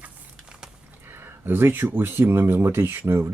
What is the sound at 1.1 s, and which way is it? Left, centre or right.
Speech, right.